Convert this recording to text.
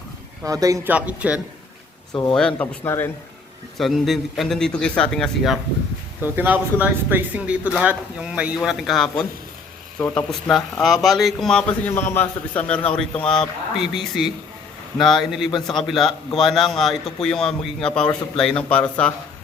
Dining tsaka kitchen. So ayan, tapos na rin. So, and then dito guys sa ating CR. So tinapos ko na yung spacing dito lahat, yung naiwan natin kahapon. So tapos na. Bale, kung mapapansin niyo mga master, isa meron ako rito PVC na iniliban sa kabila. Gawa ng ito po yung magiging power supply ng para sa